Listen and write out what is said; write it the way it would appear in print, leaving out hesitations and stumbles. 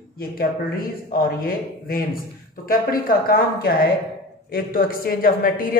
ये कैपिलरीज और ये वेन्स। तो कैपिलरी का काम क्या है? एक तो exchange of material.